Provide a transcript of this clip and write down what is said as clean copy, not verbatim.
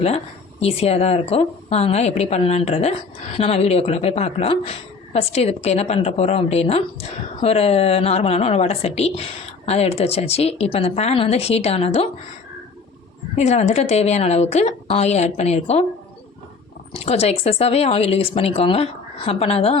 ஈஸியாக தான் இருக்கும். வாங்க எப்படி பண்ணலான்றதை நம்ம வீடியோக்குள்ளே போய் பார்க்கலாம். ஃபஸ்ட்டு இதுக்கு என்ன பண்ணுற போகிறோம் அப்படின்னா, ஒரு நார்மலான ஒரு வடை சட்டி அதை எடுத்து வச்சாச்சு. இப்போ அந்த பேன் வந்து ஹீட் ஆனதும் இதில் வந்துட்டு தேவையான அளவுக்கு ஆயில் ஆட் பண்ணியிருக்கோம். கொஞ்சம் எக்ஸஸாகவே ஆயில் யூஸ் பண்ணிக்கோங்க. அப்போனா தான்.